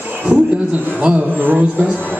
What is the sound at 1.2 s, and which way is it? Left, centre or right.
Speech, right.